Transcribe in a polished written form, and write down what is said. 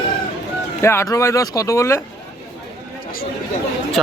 এ 18 by 10 কত বললে?